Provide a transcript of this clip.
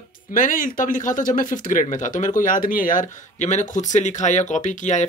मैंने तब लिखा था जब मैं 5th grade में था, तो मेरे को याद नहीं है यार ये मैंने खुद से लिखा है या कॉपी किया या।